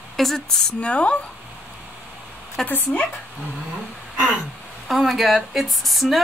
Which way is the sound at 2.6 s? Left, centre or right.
Left.